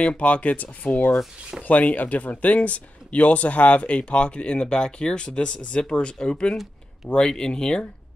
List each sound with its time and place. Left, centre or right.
0.0 s speech: left